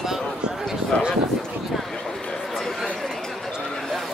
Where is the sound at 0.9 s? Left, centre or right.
Left.